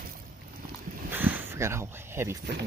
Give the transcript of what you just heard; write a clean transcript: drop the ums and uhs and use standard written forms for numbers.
Forgot how heavy freaking